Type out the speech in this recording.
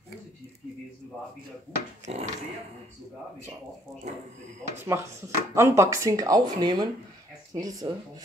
Positiv gewesen war, wieder gut, sehr gut sogar, wie Sportvorstand Ich mache das Unboxing aufnehmen. Und das,